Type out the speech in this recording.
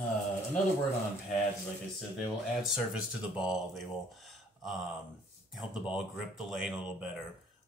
Another word on pads, like I said, they will add surface to the ball. They will help the ball grip the lane a little better.